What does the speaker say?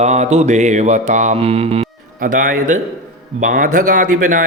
ദേവതാം. അതായത് ബാധകാധിപനായ.